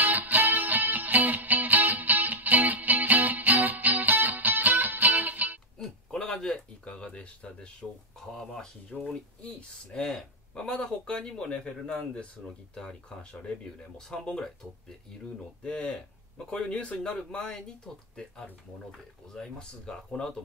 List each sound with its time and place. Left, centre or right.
0.0 s music: right
5.8 s a sound: centre
8.2 s speech: centre
19.4 s speech: centre